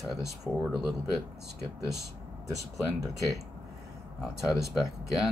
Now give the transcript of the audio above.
Tie this forward a little bit. Let's get this disciplined. Okay, I'll tie this back again.